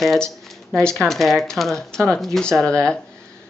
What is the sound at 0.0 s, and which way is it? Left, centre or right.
Speech, centre.